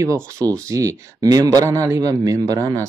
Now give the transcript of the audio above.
Va xususiy, membranali va membranasiz.